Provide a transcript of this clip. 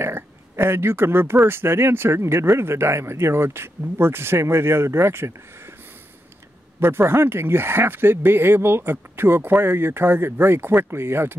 there. And you can reverse that insert and get rid of the diamond. You know, it works the same way the other direction. But for hunting, you have to be able to acquire your target very quickly. You have to